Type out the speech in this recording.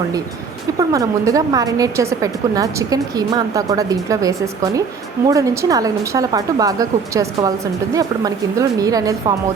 ఇప్పుడు మనం ముందుగా మ్యారినేట్ చేసి పెట్టుకున్న చికెన్ కీమా అంతా కూడా దీంట్లో వేసేసుకొని 3 నుంచి 4 నిమిషాల పాటు బాగా కుక్ చేసుకోవాల్సి ఉంటుంది. అప్పుడు మనకి ఇందులో నీరు అనేది ఫామ్ అవుతుంది.